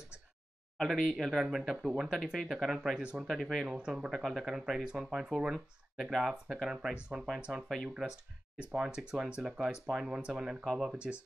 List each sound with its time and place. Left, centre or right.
0.7 s speech: centre
3.3 s speech: centre
3.6 s speech: centre
7.6 s speech: centre
8.5 s speech: centre
10.6 s speech: centre
10.9 s speech: centre